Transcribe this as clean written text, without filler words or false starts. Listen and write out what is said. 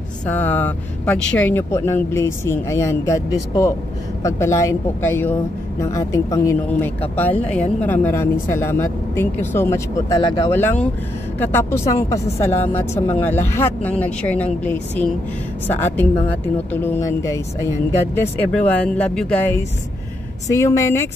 Sa pag-share nyo po ng blessing. Ayan, God bless po. Pagpalain po kayo ng ating Panginoong Maykapal. Ayan, maraming maraming salamat. Thank you so much po talaga. Walang katapusang pasasalamat sa mga lahat ng nag-share ng blessing sa ating mga tinutulungan, guys. Ayan, God bless everyone. Love you guys. See you my next.